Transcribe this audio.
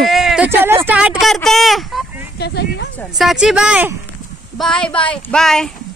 तो चलो स्टार्ट करते हैं. Sakshi, bye. Bye bye. Bye.